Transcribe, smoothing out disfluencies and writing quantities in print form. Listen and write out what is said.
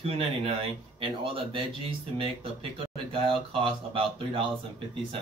$2.99, and all the veggies to make the pico de gallo cost about $3.50.